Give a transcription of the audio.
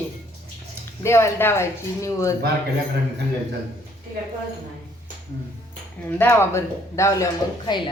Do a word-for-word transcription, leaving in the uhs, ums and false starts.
देवाला दावायची निवद. बारक्या लेकरांनी खाल्लेलं चालतं. तिला कळत नाही. दावा बरं, दावल्या मग खायला.